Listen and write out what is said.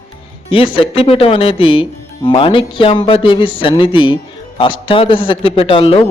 ఈ శక్తిపీఠం అనేది మాణిక్యాంబాదేవి సన్నిధి అష్టాదశ శక్తిపీఠాల్లో